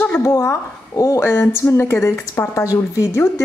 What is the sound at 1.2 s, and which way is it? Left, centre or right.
Speech, left.